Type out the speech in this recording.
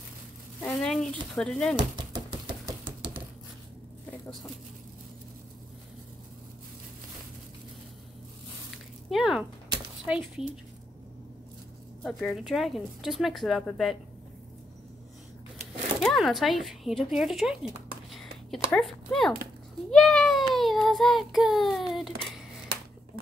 And then you just put it in. There goes some. Yeah, that's how you feed a bearded dragon. Just mix it up a bit. Yeah, and that's how you feed a bearded dragon. Get the perfect meal. Yay, that's that good.